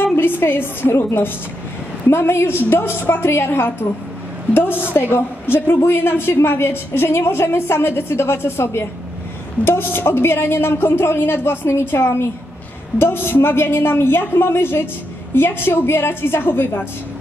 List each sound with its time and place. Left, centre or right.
0.0 s a woman's voice: left
4.9 s a woman's voice: left